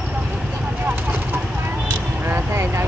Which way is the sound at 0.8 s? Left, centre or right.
Right.